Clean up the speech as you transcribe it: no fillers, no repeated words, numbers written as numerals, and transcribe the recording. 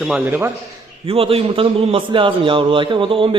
İhtimalleri var. Yuvada yumurtanın bulunması lazım yavrularken. O da 15.